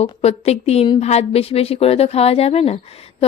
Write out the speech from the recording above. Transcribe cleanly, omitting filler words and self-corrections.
প্রত্যেক দিন ভাত বেশি বেশি করে তো খাওয়া যাবে না। তো।